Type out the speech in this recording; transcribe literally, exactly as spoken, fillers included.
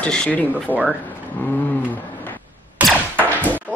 Just shooting before. Mm.